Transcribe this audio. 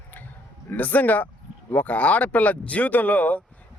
నిజంగా ఒక ఆడపిల్ల జీవితంలో.